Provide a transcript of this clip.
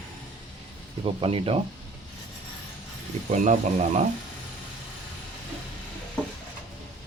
இப்போ பண்ணிட்டோம். இப்போ என்ன பண்ணலான்னா,